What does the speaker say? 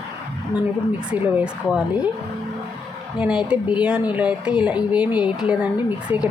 మనం ఇప్పుడు మిక్సీలో వేసుకోవాలి. నేనైతే బిర్యానీలో అయితే ఇలా ఇవేమి వేయట్లేదండి, మిక్సీకి.